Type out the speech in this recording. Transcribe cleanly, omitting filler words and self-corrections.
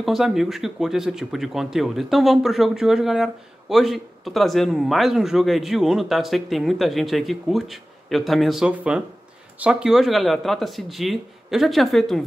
Com os amigos que curtem esse tipo de conteúdo. Então vamos pro jogo de hoje, galera. Hoje tô trazendo mais um jogo aí de Uno, tá? Eu sei que tem muita gente aí que curte, eu também sou fã. Só que hoje, galera, trata-se de... Eu já tinha feito um